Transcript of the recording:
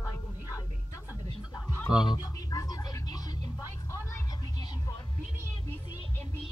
Ka.